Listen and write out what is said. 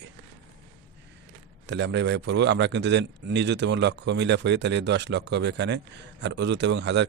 তাহলে আমরা এভাবে পড়বো। আমরা কিন্তু যে নিযুত এবং লক্ষ মিলে পড়ি তাহলে 10 লক্ষ হবে এখানে, আর অযুত এবং হাজার।